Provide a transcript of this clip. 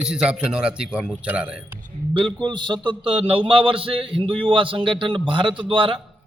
इस हिसाब से नवरात्रि को हम लोग चला रहे हैं। બિલકુલ, સતત નવમા વર્ષે હિન્દુ યુવા સંગઠન ભારત દ્વારા.